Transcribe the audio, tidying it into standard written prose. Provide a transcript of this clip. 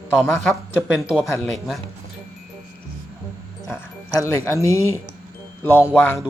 ต่อมาครับจะเป็นตัวแผ่นเหล็กนะ แผ่นเหล็กอันนี้ ลองวางดู